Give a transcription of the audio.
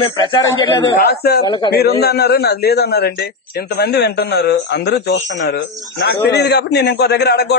ప్రచారం చేయలేదు. కాదు సార్, మీరు ఉందన్నారు, నాది లేదన్నారండి. ఇంతమంది వింటున్నారు, అందరూ చూస్తున్నారు. నాకు తెలియదు కాబట్టి నేను ఇంకో దగ్గర అడగకూడదు.